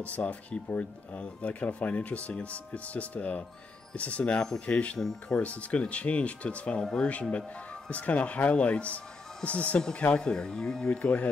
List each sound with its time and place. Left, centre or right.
0.0 s speech: left
4.4 s speech: centre
4.6 s speech: left
10.1 s speech: centre
11.0 s speech: left